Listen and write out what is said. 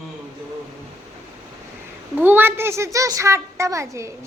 ঘুমাতে এসেছো 7টা বাজে।